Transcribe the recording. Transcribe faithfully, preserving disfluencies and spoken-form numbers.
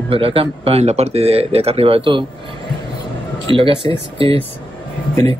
Ver acá, va en la parte de, de acá arriba de todo. Y lo que hace es, es tenés.